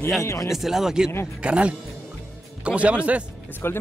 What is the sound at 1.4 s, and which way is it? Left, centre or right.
A man's voice, right.